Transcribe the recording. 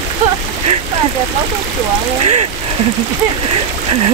Tias plaub tuaj tsuav.